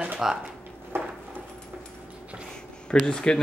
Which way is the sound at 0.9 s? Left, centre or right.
Right.